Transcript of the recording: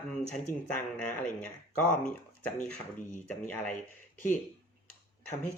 ฉันจริงจังนะอะไรเงี้ยก็จะมีข่าวดีจะมีอะไรที่ ทำให้